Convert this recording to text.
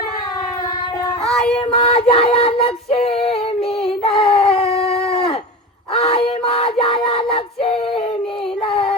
आई माझ्या या लक्ष्मीन, आई माझ्या या लक्ष्मीन.